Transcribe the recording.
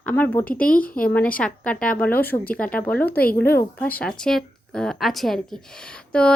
আমার বটিতেই মানে শাক কাটা বলো, সবজি কাটা বলো, তো এগুলোর অভ্যাস আছে আর কি। তো।